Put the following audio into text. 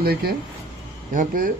लेके यहाँ पे।